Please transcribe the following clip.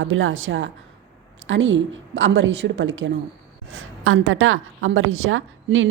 అభిలాష అని అంబరీషుడు పలికెను. అంతటా అంబరీష, నీ